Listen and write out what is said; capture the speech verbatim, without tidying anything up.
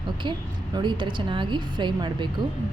Okay, ನೋಡಿ, ಈ ಥರ ಚೆನ್ನಾಗಿ ಫ್ರೈ ಮಾಡಬೇಕು.